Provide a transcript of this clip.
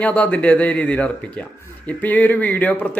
അത് അതിന്റേതായ രീതിയിൽ അർപ്പിക്കാം. ഇപ്പം ഈ ഒരു വീഡിയോ.